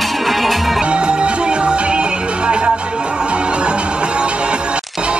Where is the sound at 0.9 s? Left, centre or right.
Right.